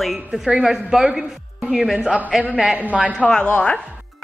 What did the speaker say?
The three most bogan humans I've ever met in my entire life.